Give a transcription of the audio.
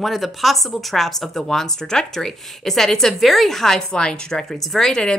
One of the possible traps of the wand's trajectory is that it's a very high flying trajectory. It's very dynamic.